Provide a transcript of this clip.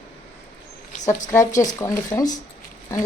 Subscribe చేసుకోండి friends. And.